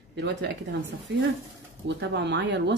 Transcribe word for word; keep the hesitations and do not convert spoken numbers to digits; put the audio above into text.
دلوقتي بقى كده هنصفيها، وتابعوا معايا الوصفة.